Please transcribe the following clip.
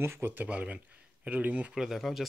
Remove করতে পারবেন। একটু রিমুভ করে দেখাও জাস্ট।